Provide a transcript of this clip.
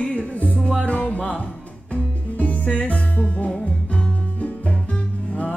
Su aroma se esfumó.